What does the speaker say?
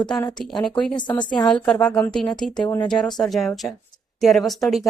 જોતા નથી અને કોઈને સમસ્યા હલ કરવા ગમતી નથી તેવો નજારો સર્જાયો છે. ત્યારે વસ્તડી.